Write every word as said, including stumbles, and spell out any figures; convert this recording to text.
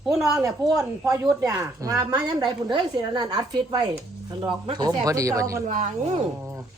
ผู้น้องเนี่ยผู้พอยุทธเนี่ยว่ามาย้ำใดผู้เด้อสินั่นอัดฟิตไว้คันดอกมันก็แซ่บคือเก่าเพิ่นว่าอื้อ โอ้